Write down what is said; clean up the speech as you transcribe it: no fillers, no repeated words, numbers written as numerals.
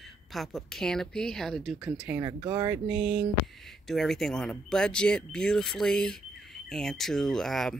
Pop-up canopy, how to do container gardening, do everything on a budget beautifully, and to